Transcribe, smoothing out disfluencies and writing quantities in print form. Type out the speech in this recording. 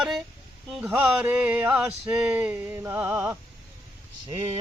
ঘরে আসে না সে।